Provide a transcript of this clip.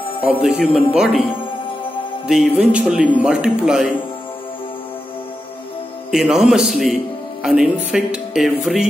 of the human body, they eventually multiply enormously and infect every